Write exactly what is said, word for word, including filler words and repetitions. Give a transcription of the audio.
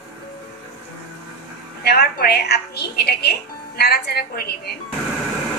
দেওয়ার পরে আপনি এটাকে নাড়াচাড়া করে নেবেন।